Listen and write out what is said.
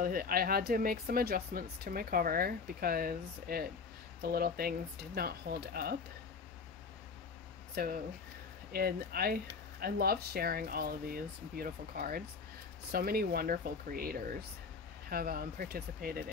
I had to make some adjustments to my cover because the little things did not hold up. So, and I love sharing all of these beautiful cards. So many wonderful creators have participated.